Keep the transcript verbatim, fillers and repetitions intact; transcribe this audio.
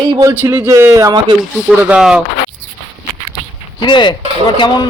এই বলছিলি যে আমাকে উঁচু করে দাও। কিরে, এবার কেমন?